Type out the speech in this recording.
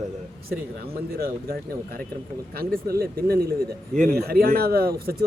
ಇದ್ದಾರೆ. ಸರಿ, ಈಗ ರಾಮ ಮಂದಿರ ಉದ್ಘಾಟನೆ ಕಾರ್ಯಕ್ರಮಕ್ಕೆ ಹೋಗೋದು ಕಾಂಗ್ರೆಸ್ನಲ್ಲೇ ಭಿನ್ನ ನಿಲುವಿದೆ. ಏನಿಲ್ಲ. ಹರಿಯಾಣದ ಸಚಿವ.